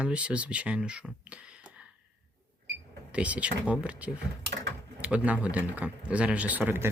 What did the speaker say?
Градусів, звичайно, що. 1000 обертів. Одна годинка. Зараз вже 49.